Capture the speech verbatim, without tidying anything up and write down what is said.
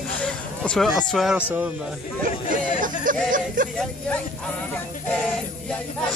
I swear, I swear I saw him there.